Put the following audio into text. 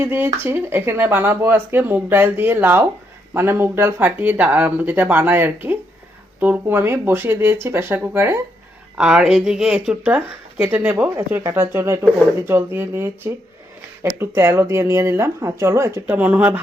দিয়েছি। এখানে বানাবো আজকে মুগ ডাল দিয়ে লাউ, মানে মুগ ডাল ফাটিয়ে যেটা বানায় আর কি, তো ওরকম আমি বসিয়ে দিয়েছি প্রেশার কুকারে। আর এইদিকে এঁচোড়টা কেটে নেব। এঁচোড় কাটার জন্য একটু হলদি জল দিয়ে নিয়েছি, একটু তেলও দিয়ে নিয়ে নিলাম। আর চলো, এঁচোড়টা মনে হয়।